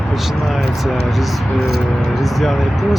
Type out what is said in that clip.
Починається Різдвяний пост.